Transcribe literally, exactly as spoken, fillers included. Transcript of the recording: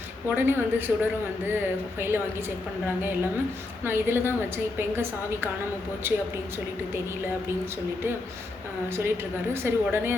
உடனே வந்து சுடரும் வந்து ஃபைலை வாங்கி செக் பண்ணுறாங்க எல்லாமே. நான் இதில் தான் வச்சேன், இப்போ எங்கே சாவி காணாமல் போச்சு அப்படின்னு சொல்லிட்டு தெரியல அப்படின்னு சொல்லிட்டு சொல்லிகிட்ருக்காரு. சரி உடனே.